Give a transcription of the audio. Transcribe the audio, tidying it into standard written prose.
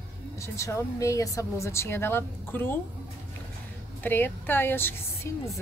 Gente, eu amei essa blusa. Tinha dela cru, preta e acho que cinza.